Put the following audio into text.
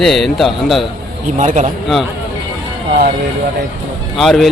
అదే ఎంత అందాజ? ఈ మార్కల 6,000 అట్లా చెప్తున్నారు. 6,000.